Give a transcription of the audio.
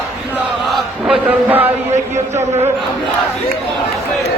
ফয়সাল ভাই, এগিয়ে চলো।